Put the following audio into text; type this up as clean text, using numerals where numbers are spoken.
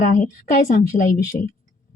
आहे. काय सांगशील आईविषयी?